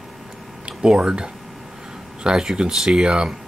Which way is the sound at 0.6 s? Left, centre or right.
Right.